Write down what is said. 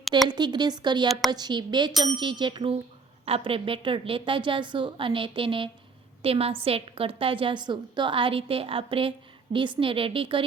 તેલથી Greece કર્યા પછી 2 ચમચી જેટલું આપણે બેટર લેતા જાશું અને તેને તેમાં સેટ કરતા જાશું. તો આ રીતે આપણે ડીશને રેડી કરી.